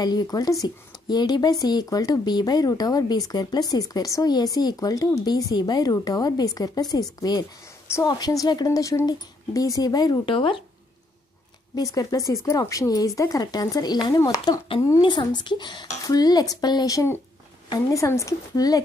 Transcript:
Value equal to C. AD by C equal to B by root over B square plus C square. So AC equal to BC by root over B square plus C square. So ఆప్షన్స్లో ఎక్కడ ఉందో చూడండి, BC by root over B square plus C square. Option A is the correct answer. ఇలానే మొత్తం అన్ని సమ్స్కి full explanation, అన్ని సమ్స్కి full.